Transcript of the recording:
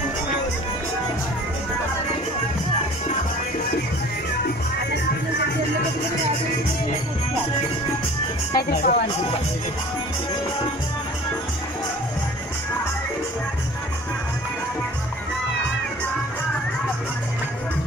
काहीतरी पाव.